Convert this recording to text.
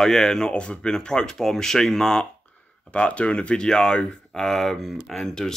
Oh yeah, and I've been approached by Machinemart about doing a video and doing